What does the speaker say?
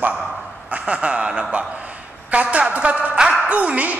Nampak? Katak tu kata, aku ni.